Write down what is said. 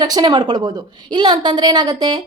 ರಕ್ಷಣೆ ಮಾಡ್ಕೊಳ್ಬೋದು. ಇಲ್ಲ ಅಂತಂದ್ರೆ ಏನಾಗುತ್ತೆ?